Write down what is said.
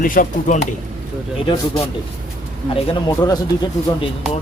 সব 220, এটাও 220। আর এখানে মোটর আছে দুইটা 220।